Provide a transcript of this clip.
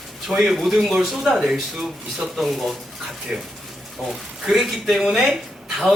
저희의 모든 걸 쏟아낼 수 있었던 것 같아요. 그랬기 때문에 다음.